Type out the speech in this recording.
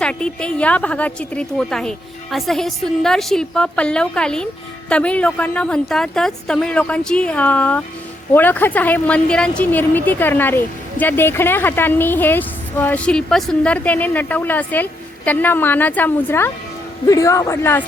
साठी ते या भागात चित्रित होत आहे. असं हे सुंदर शिल्प पल्लवकालीन तमिळ लोकांना म्हणतातच, तमिळ लोकांची ओळखच आहे मंदिरांची निर्मिती करणारे. ज्या देखण्या हातांनी हे शिल्प सुंदरतेने नटवलं असेल त्यांना मानाचा मुजरा. व्हिडिओ आवडला.